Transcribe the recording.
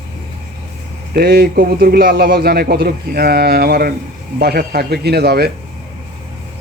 তো এই কবুতরগুলো আল্লাহ পাক জানে কতটুকু আমার বাসায় থাকবে কিনা যাবে।